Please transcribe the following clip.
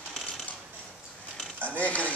ಅನೇಕರಿಗೆ.